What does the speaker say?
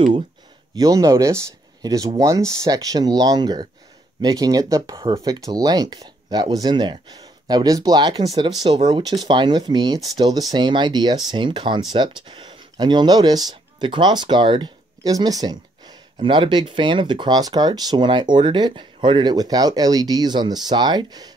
You'll notice it is one section longer, making it the perfect length that was in there. Now it is black instead of silver, which is fine with me. It's still the same idea, same concept. And you'll notice the crossguard is missing. I'm not a big fan of the crossguard, so when I ordered it, I ordered it without LEDs on the side.